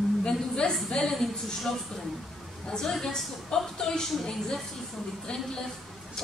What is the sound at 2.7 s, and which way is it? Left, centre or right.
A woman's voice, centre.